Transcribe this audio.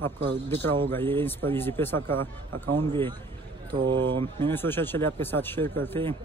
आपको दिख रहा होगा, ये इस पर ईज़ीपैसा का अकाउंट भी है। तो मैंने सोचा चलिए आपके साथ शेयर करते हैं।